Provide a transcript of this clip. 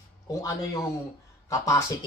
Kung ano yung capacity.